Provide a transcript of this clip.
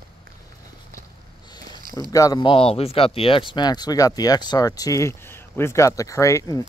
We've got them all. We've got the X-Max, we got the XRT, we've got the Kraton.